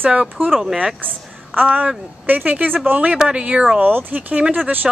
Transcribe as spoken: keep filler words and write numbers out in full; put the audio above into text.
So poodle mix. Uh, they think he's only about a year old. He came into the shelter.